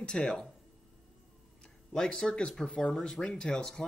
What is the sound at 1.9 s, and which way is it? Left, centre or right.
Speech, centre.